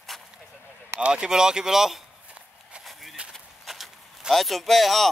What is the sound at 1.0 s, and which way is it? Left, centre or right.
Speech, centre.